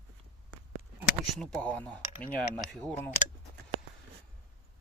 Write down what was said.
Вручну погано. Міняємо на фігурну.